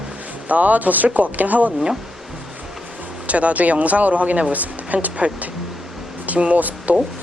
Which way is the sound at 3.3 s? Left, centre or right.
Right.